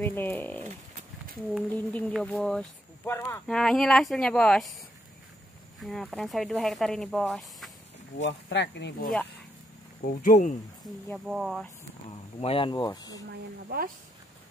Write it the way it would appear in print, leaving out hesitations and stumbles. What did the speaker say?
Wele. Ngelinding dia, bos. Nah, inilah hasilnya, bos. Nah, panen sawit 2 hektar ini, bos. Buah trek ini, bos. Iya. Ujung. Iya, bos. Nah, lumayan, bos. Lumayan lah, bos.